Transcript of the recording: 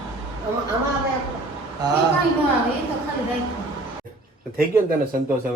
આમાં આવે આપણે. હા. એ કાંઈ ન આવે, એ તો ખાલી રાખ્યું. થઈ ગયો ને તને સંતોષ હવે?